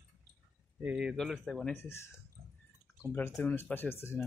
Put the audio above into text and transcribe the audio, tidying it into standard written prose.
dólares taiwaneses comprarte un espacio de estacionamiento.